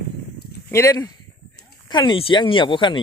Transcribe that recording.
นี่เด่น คันนี้เสียงเงียบกว่าคันนี้